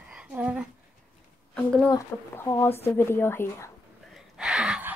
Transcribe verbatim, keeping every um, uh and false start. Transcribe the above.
Uh, I'm gonna have to pause the video here.